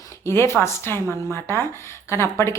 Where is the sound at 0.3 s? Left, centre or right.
Left.